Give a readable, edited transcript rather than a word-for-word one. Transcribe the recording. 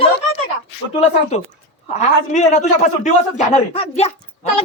तुला कळतंय का? पण तुला सांगतो, आज मी आहे ना तुझ्यापासून दिवसच घेणार आहे. हा, घ्या. चला.